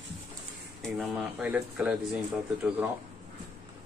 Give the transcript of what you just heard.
இன்னைக்கு நம்ம violet colour design பார்த்துட்ருக்குறோம்.